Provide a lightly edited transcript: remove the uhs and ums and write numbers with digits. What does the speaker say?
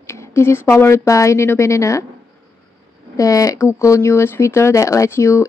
This is powered by Nano Banana, the Google newest feature that lets you